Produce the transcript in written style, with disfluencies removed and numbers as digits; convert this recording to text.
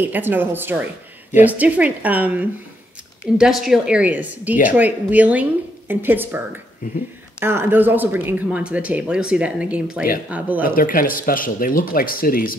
That's another whole story. There's different industrial areas, Detroit, Wheeling, and Pittsburgh. And those also bring income onto the table. You'll see that in the gameplay below. But they're kind of special. They look like cities,